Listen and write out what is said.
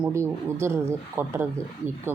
முடி உதிர்றது கொட்டுறது நிற்கும்.